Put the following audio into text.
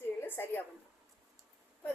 சரியாக வந்துடும். இப்போ.